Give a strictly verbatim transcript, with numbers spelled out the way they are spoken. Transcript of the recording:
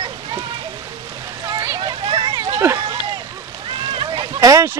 Sorry, I kept turning. And she.